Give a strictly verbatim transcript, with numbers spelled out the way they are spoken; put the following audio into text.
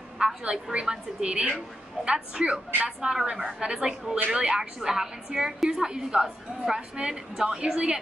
After like three months of dating. That's true. That's not a rumor. That is like literally actually what happens here. Here's how it usually goes. Freshmen don't usually get